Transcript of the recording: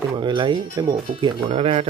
Thì mọi người lấy cái bộ phụ kiện của nó ra.